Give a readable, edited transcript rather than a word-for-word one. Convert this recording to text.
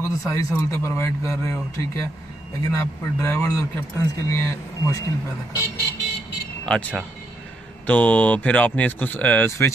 को तो सारी सहूलतें प्रोवाइड कर रहे हो, ठीक है, लेकिन आप ड्राइवर्स और कैप्टन्स के लिए मुश्किल पैदा कर रहे हो। अच्छा, तो फिर आपने इसको स्विच।